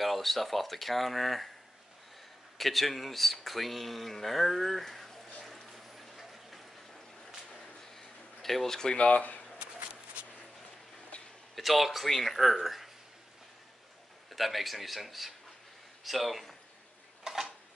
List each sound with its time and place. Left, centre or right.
0.0 s speech: centre
2.5 s speech: centre
5.4 s a sound: centre
8.9 s speech: left
11.5 s speech: centre
14.3 s speech: centre
17.3 s a sound: centre